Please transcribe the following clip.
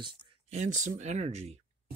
And some energy.